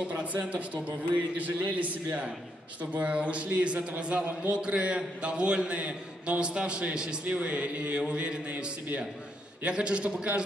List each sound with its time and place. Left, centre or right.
0.1 s a man's voice: right